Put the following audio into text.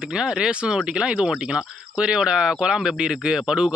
ரேஸும் ஓட்டிக்கலாம், இதுவும் ஓட்டிக்கலாம். குதிரையோட குழாம்பு எப்படி இருக்குது, படுவு.